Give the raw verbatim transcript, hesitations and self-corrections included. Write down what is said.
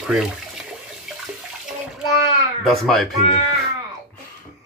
Cream. That's my opinion.